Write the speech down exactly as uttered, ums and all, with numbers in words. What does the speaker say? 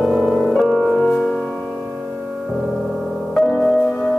(no speech)